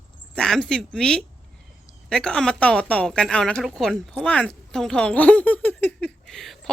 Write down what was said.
30 วิ แล้วก็เอามาต่อต่อกันเอานะคะทุกคน เพราะว่าทองทองเขา